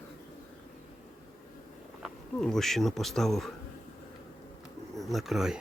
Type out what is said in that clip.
Вощину поставив на край.